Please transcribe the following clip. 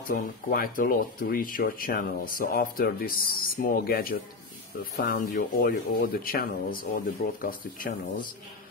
Quite a lot to reach your channel. So after this small gadget found all the channels, all the broadcasted channels,